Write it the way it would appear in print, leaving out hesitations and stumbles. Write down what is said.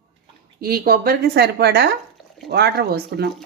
ఈ కొబ్బరికి సరిపడా వాటర్ పోసుకుందాం.